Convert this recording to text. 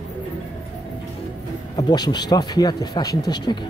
I bought some stuff here at the Fashion District.